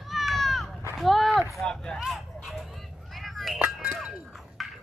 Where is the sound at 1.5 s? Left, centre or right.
Centre.